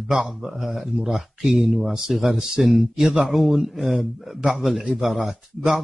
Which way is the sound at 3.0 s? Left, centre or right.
Right.